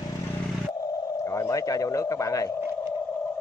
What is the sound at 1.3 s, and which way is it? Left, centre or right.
Speech, left.